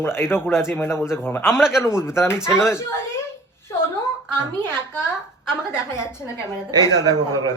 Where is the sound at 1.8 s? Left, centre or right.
Left.